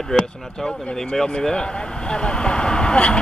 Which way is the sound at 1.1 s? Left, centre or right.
Left.